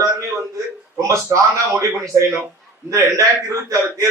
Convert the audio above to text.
எல்லாருமே வந்து ரொம்ப ஸ்ட்ராங்கா முடிவு பண்ணி செய்யணும். இந்த 2026 தேர்தல்.